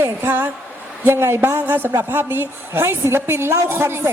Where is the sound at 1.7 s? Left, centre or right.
Right.